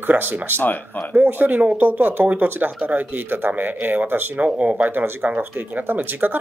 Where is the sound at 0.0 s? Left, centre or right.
Right.